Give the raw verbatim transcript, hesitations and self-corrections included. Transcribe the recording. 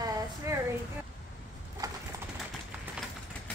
Yes, very good.